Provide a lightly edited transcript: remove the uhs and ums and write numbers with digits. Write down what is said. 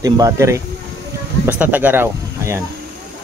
Ating battery. Basta tagaraw. Ayan.